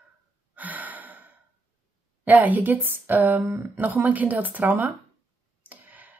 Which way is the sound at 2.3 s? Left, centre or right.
Right.